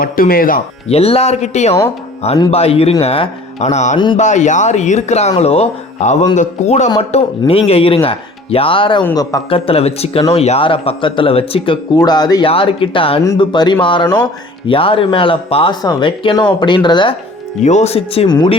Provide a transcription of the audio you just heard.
மட்டுமே தான். எல்லார்கிட்டேயும் அன்பா இருங்க. ஆனால் அன்பா யார் இருக்கிறாங்களோ அவங்க கூட மட்டும் நீங்கள் இருங்க. யாரை உங்கள் பக்கத்தில் வச்சுக்கணும், யாரை பக்கத்தில் வச்சுக்க கூடாது, யாருக்கிட்ட அன்பு பரிமாறணும், யார் மேலே பாசம் வைக்கணும் அப்படின்றத யோசித்து.